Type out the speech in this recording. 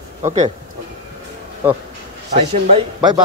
ওকে, ও আইসেন ভাই। ভাই।